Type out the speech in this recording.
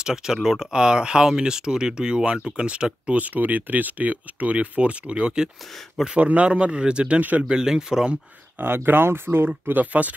Structure load, how many story do you want to construct, 2 story, 3 story, 4 story, okay. But for normal residential building, from ground floor to the first